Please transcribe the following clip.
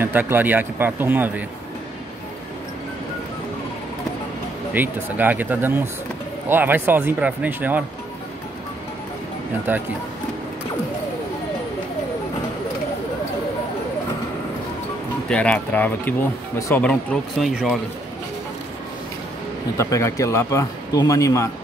Tentar clarear aqui pra turma ver. Eita, essa garra aqui tá dando uns... Ó, vai sozinho pra frente, tem hora. Vou tentar aqui. Inteirar a trava aqui, vai sobrar um troco se a gente joga. Tentar pegar aquele lá pra turma animar.